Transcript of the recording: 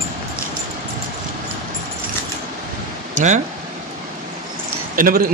ஆ? என்ன?